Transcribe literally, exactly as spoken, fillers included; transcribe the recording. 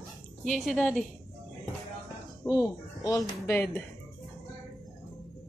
Yes, si Daddy. Oh, old bed.